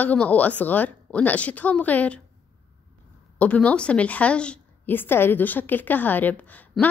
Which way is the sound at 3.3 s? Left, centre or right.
Centre.